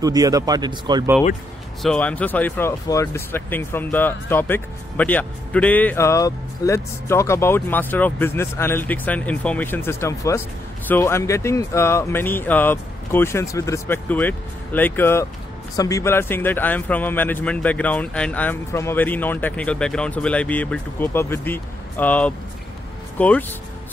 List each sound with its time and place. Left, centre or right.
0.0 s speech: centre
1.8 s speech: centre